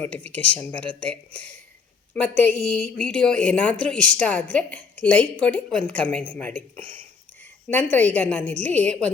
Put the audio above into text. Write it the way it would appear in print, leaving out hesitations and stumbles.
Notification ಬರುತ್ತೆ. ಮತ್ತು ಈ ವಿಡಿಯೋ ಏನಾದರೂ ಇಷ್ಟ ಆದರೆ ಲೈಕ್ ಕೊಡಿ, ಒಂದು ಕಮೆಂಟ್ ಮಾಡಿ. ನಂತರ ಈಗ ನಾನಿಲ್ಲಿ ಒಂದು